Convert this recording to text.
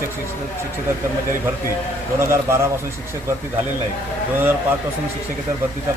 शिक्षकेतर कर्मचारी भरती 2012पासून शिक्षक भरती झालेली नाही. 2005पासून शिक्षकेतर भरतीचा.